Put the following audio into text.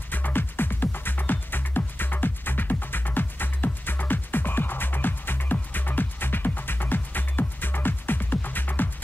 (no speech)